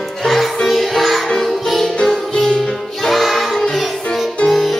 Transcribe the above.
Красные радуги, дуги, яркие цветы.